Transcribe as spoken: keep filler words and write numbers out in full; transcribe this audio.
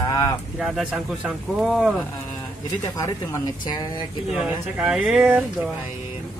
Nggak ada sangkul-sangkul. Uh, jadi tiap hari cuma ngecek gitu ya. iya, Cek air cek doang. Air.